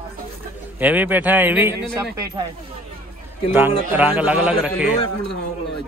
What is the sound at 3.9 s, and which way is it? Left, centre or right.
A man's voice, centre.